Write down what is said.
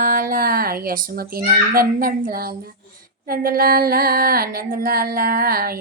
Yashomati Nandan Nandlala, Nandlala Nandlala.